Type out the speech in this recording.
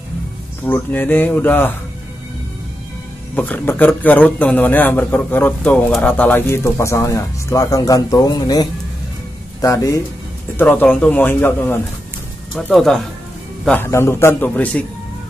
Pulutnya ini udah berkerut-kerut teman-teman ya, berkerut-kerut tuh, nggak rata lagi itu pasangannya. Setelah akan gantung ini tadi trotol tuh mau hinggap teman-teman. Nggak tahu tah dangdutan tuh berisik.